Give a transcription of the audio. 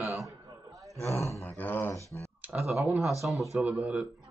Now. Oh my gosh, man. I wonder how Soma feel about it.